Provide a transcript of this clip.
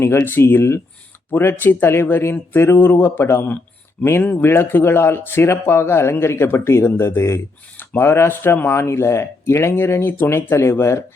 நிகழ்ச்சியில் புரட்சி தலைவரின் திருவுருவப்படம் மின் விளக்குகளால் சிறப்பாக அலங்கரிக்கப்பட்டு இருந்தது. மகாராஷ்டிரா மாநில இளைஞரணி துணைத் தலைவர்.